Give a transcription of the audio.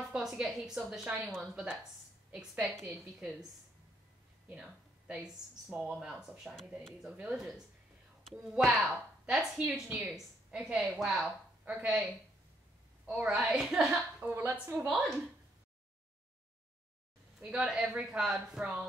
Of course, you get heaps of the shiny ones, but that's expected because, you know, there's small amounts of shiny Deities of villagers. Wow, that's huge news. Okay, wow. Okay. All right. Well, let's move on. We got every card from